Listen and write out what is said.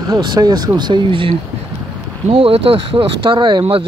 В Советском Союзе. Ну, это вторая модель.